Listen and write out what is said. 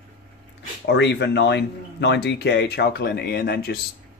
Or even 9 DKH alkalinity, and then just